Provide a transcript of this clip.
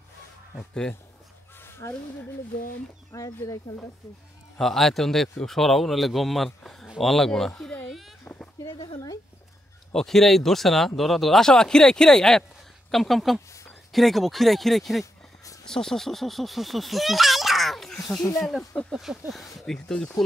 ওকে। আর ওই যে দিলে গম আয়াত যেটাই খেলতাছে। হ্যাঁ, আয়াতে ওখান থেকে সরাও, নাহলে গম আর অন লাগবো না। খিরাই খিরাই দেখো নাই? ও খিরাই ধরছে না, ধরা ধরা। আসো খিরাই খিরাই আয়াত, কাম কাম কাম, খিরাই খাবো, Khirai Khirai Khirai. So so so so so so so so so so. দেখি তো ফুল।